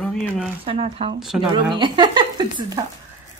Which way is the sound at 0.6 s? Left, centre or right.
Centre.